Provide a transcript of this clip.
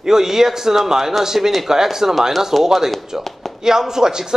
이거 2x는 마이너스 10이니까 x는 마이너스 5가 되겠죠. 이 함수가 직선.